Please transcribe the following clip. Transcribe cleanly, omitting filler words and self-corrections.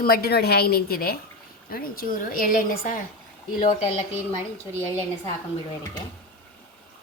ಮಡ್ಡು ನೋಡಿ ಹೇಗೆ ನಿಂತಿದೆ ನೋಡಿ. ಚೂರು ಎಳ್ಳೆಣ್ಣೆ ಸಹ ಈ ಲೋಟ ಎಲ್ಲ ಕ್ಲೀನ್ ಮಾಡಿ ಚೂರು ಎಳ್ಳೆಣ್ಣೆ ಸಹ ಹಾಕೊಂಡ್ಬಿಡುವ ಇದಕ್ಕೆ.